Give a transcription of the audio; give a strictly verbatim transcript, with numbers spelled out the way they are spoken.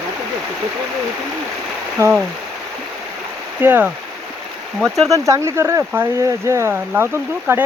हो, ते मच्छरदाणी चांगली कर रे. फाय जे लावतो ना तू काड्या.